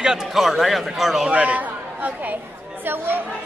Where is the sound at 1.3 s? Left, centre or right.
Right.